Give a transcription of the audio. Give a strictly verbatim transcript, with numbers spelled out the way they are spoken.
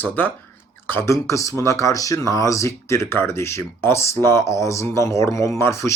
Da kadın kısmına karşı naziktir kardeşim. Asla ağzından hormonlar fış.